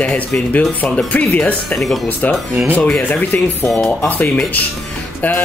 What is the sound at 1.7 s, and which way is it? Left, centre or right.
Speech, centre.